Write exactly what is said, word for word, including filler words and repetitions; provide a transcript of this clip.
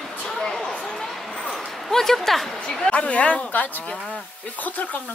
와, 귀엽다. 하루야? 까죽이야. 아. 왜 코털 깎는.